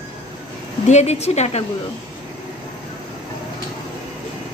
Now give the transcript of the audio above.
দিয়ে দিচ্ছি ডাঁটাগুলো।